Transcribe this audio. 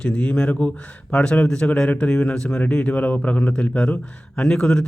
ఈ మేరకు పాఠశాల విద్యాశాఖ డైరెక్టర్ ఈవీ నరసింహారెడ్డి ఇటీవల ఓ ప్రకటనలో తెలిపారు. అన్నీ కుదిరితే.